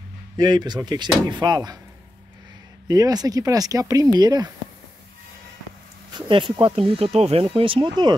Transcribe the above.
E aí, pessoal, o que que você me fala? Essa aqui parece que é a primeira F4000 que eu tô vendo com esse motor.